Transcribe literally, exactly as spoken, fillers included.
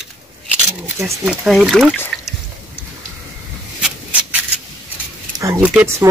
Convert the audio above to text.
Let me just divide it, and you get small.